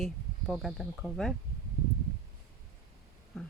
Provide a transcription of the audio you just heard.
Pogadankowe. A.